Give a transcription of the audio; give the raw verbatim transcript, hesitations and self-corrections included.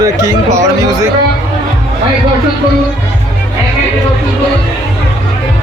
King power music. দর্শন করুন, একে একে দর্শন করুন।